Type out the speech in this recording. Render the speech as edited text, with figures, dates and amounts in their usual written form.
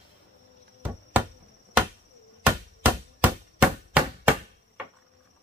(no speech)